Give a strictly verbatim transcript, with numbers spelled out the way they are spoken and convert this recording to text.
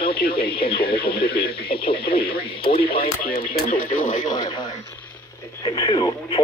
County in central Mississippi until three forty-five p m Central Daylight Time. At two.